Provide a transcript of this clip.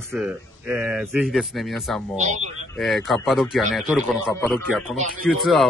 ぜひですね、皆さんも、カッパドキアね、トルコのカッパドキア、この気球ツアー。